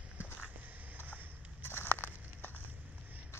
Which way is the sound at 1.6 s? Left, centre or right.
Left.